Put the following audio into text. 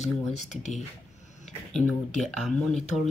Ones today. They are monitoring.